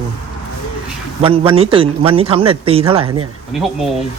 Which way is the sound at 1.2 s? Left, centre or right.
Centre.